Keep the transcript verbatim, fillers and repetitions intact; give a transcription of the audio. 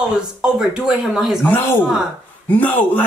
Was overdoing him on his own no, song. No, like.